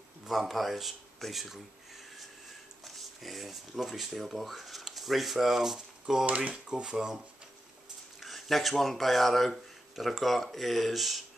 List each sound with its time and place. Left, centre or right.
0.2 s speech: centre
2.8 s speech: centre
6.2 s speech: right
6.5 s speech: centre
8.2 s speech: centre